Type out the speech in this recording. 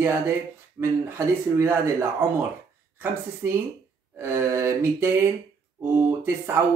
زيادة من حديث الولادة لعمر 5 سنين 209.